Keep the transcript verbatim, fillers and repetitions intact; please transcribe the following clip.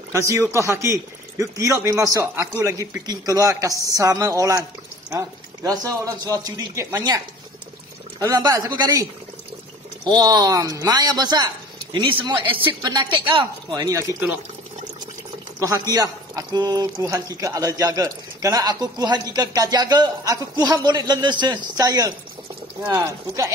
Kasih you kau haki. You kira memang masuk. Aku lagi bikin keluar sama orang. Ha? Biasa orang sudah curi gate banyak. Lalu lambat satu kali. Wah, maya besar. Ini semua asid penyakit kau. Wah, ini lagi keluar. Kau haki lah. Aku kuhan kita ada jaga. Kerana aku kuhan kita tak jaga, aku kuhan boleh lenda saya. Ha, bukan.